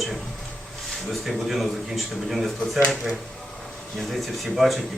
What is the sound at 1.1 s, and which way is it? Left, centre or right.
Speech, centre.